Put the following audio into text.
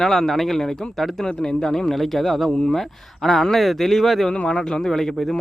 அந்த அணைகள் நிலைக்கும். தடுத்து நிறுத்தின எந்த அணையும் நிலைக்காது, அதான் உண்மை. ஆனால் அண்ணன் தெளிவாக இது வந்து மாநாட்டில் வந்து விளைக்க இது.